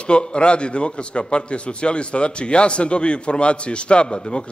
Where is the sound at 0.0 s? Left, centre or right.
Left.